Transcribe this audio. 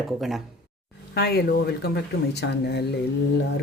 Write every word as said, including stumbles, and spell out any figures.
ಹೋಗೋಣ. Hi, hello, welcome back to my channel. ಎಲ್ಲರೂ.